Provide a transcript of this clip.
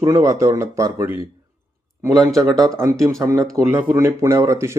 वातावरणात पार पडली. मुलांच्या गटात अंतिम सामन्यात कोल्हापूरने पुण्यावर अतिशय